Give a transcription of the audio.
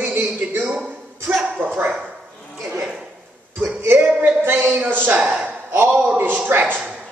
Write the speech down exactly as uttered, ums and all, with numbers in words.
We need to do, prep for prayer. Yeah, yeah. Put everything aside, all distractions.